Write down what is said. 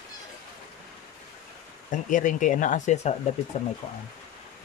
Ang iring kay anaa siya sa dapit sa may kuan.